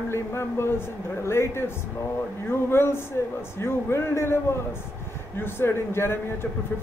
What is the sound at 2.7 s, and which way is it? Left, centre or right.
A man's voice, left.